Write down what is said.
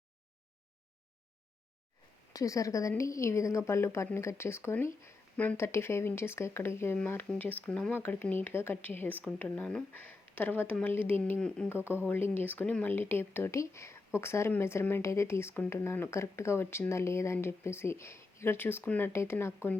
చూసారు కదండి, ఈ విధంగా పళ్ళు పాటుని కట్ చేసుకొని మనం 35 ఇంచెస్కి ఎక్కడికి మార్కింగ్ చేసుకున్నామో అక్కడికి నీట్గా కట్ చేసేసుకుంటున్నాను. తర్వాత మళ్ళీ దీన్ని ఇంకొక హోల్డింగ్ చేసుకుని మళ్ళీ టేప్ తోటి ఒకసారి మెజర్మెంట్ అయితే తీసుకుంటున్నాను, కరెక్ట్గా వచ్చిందా లేదా అని చెప్పేసి. ఇక్కడ చూసుకున్నట్టయితే నాకు కొంచెం